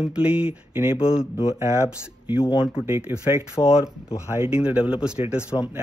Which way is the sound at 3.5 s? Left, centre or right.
Centre.